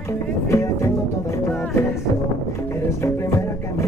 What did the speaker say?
Y yo tengo toda tu atención. Eres la primera que me.